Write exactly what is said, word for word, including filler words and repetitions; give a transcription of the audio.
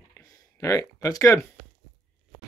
All right, that's good.